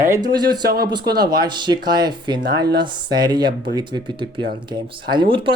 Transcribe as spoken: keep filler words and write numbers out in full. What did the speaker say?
Ей, друзі, у цьому випуску на вас чекає фінальна серія битви P два P Art Games. Hollywood.